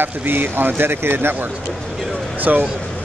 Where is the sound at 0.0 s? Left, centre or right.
Right.